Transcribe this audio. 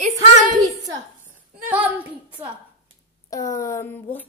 It's ham pizza. No. Bun pizza. What?